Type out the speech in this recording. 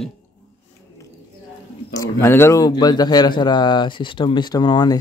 ملګرو بس د خیره سره سیستم مسټم روان دی.